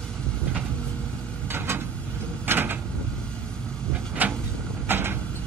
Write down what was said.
(no speech)